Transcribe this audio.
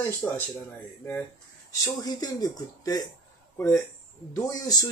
ない人は知らないね。消費電力って、これ、どういう数